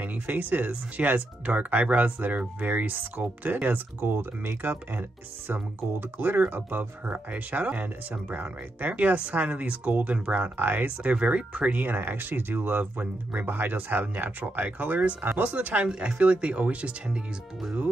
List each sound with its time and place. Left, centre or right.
0.0 s speech: right
10.4 s speech: right
11.8 s speech: right
13.0 s speech: right
13.5 s speech: right